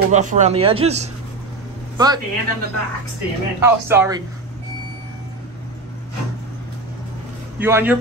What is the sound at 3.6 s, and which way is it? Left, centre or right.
Speech, centre.